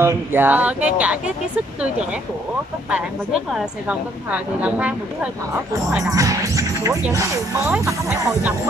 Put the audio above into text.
Dạ. Ngay cả cái sức tươi trẻ của các bạn và nhất là Sài Gòn Tân Thời thì là mang một cái hơi thở của thời đại, của những cái điều mới mà có thể hội nhập.